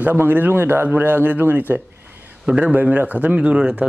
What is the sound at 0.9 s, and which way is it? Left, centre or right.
Speech, right.